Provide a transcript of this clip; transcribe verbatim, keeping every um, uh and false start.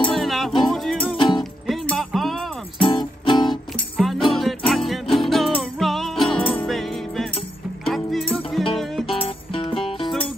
When I hold you in my arms, I know that I can do no wrong, baby. I feel good, so.